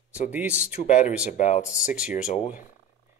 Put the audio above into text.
So these two batteries are about 6 years old.